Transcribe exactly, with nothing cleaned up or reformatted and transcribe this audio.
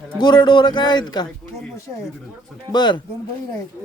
गुरंढोरं काय आहेत का? दोन म्हशी आहेत. बर. दोन बैल आहेत.